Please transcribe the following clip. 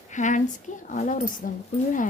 హ్యాండ్స్కి all over వస్తుందండి, full.